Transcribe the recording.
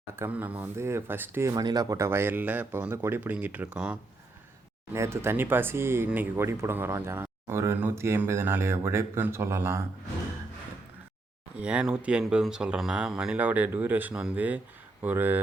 வணக்கம். நம்ம வந்து ஃபஸ்ட்டு மணிலா போட்ட வயலில் இப்போ வந்து கொடி பிடுங்கிட்டு இருக்கோம். நேற்று தண்ணி பாசி, இன்றைக்கி கொடி பிடுங்குறோம். ஜனம் ஒரு 150 நாள் உழைப்புன்னு சொல்லலாம். ஏன் 150ன்னு சொல்கிறேன்னா, மணிலாவுடைய டியூரேஷன் வந்து ஒரு